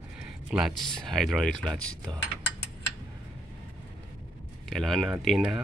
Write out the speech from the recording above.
Clutch, hydraulic clutch ito. Kailangan natin na.